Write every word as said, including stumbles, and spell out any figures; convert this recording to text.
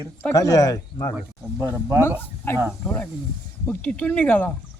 खाली आहे मागं. बरं बाबा. मग ऐक, थोडा ऐकून घे. मग तिथून निघाला.